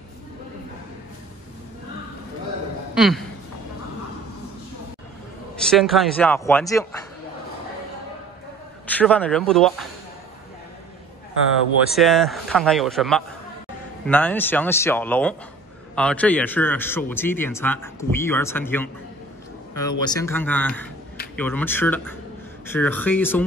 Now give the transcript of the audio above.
先看一下环境，吃饭的人不多。我先看看有什么。南翔小笼啊，这也是手机点餐，古一园餐厅。我先看看有什么吃的，是黑松。